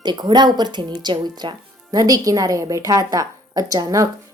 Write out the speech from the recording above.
તે ઘોડા ઉપરથી નીચે ઉતર્યા. નદી કિનારે બેઠા હતા. અચાનક.